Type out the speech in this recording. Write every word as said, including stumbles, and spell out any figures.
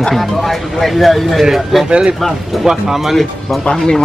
Iya iya iya. Bang Felip, Bang. Wah, sama nih, Bang Fahmi.